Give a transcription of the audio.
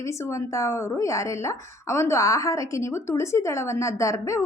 ಸೇವಿಸುವಂಥವರು ಯಾರೆಲ್ಲ ಆ ಒಂದು ಆಹಾರಕ್ಕೆ ನೀವು ತುಳಸಿ ದಳವನ್ನು ದರ್ಬೆ.